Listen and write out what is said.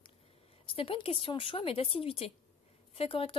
Ce n'est pas une question de choix, mais d'assiduité. Fais correctement.